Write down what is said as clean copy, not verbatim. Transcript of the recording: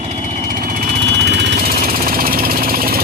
(no speech)